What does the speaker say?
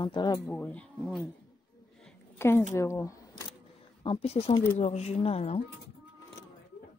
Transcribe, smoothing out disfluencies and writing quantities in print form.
Tala boye, moni 15 euros. En plus, ce sont des originales, hein.